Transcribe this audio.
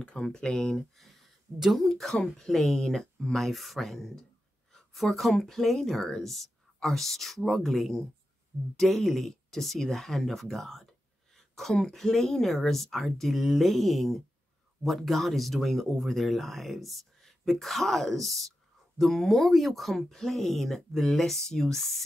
Complain. Don't complain, my friend, for complainers are struggling daily to see the hand of God. Complainers are delaying what God is doing over their lives because the more you complain, the less you see.